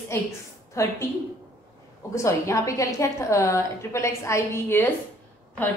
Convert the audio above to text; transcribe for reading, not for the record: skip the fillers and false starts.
X 30, okay sorry, यहाँ पे क्या लिखा है, XXXIV is 30।